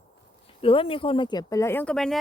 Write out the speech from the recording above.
หรือว่ามีคนมาเก็บไปแล้วยังก็ไม่แน่